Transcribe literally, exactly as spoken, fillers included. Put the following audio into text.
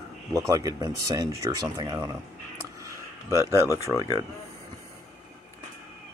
Looked like it'd been singed or something, I don't know. But that looks really good.